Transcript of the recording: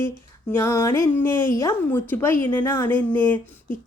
ഞാൻ എന്നെ ഈ അമ്മൂച്ച് പയ്യനാണ് എന്നെ.